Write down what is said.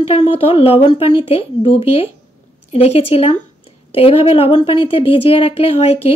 ঘন্টার মতো লবণ পানিতে ডুবিয়ে রেখেছিলাম। তো এভাবে লবণ পানিতে ভিজিয়ে রাখলে হয় কি,